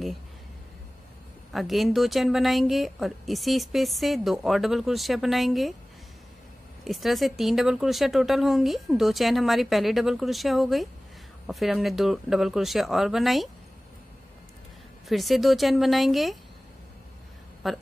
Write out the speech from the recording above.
Again 2 चैन बनाएंगे और इसी स्पेस से 2 और डबल क्रोशिया बनाएंगे। इस तरह से 3 double crochet total होंगी। 2 चैन हमारी पहले डबल क्रोशिया हो गई और फिर हमने 2 डबल क्रोशिया और बनाई, फिर से 2 चैन बनाएंगे और।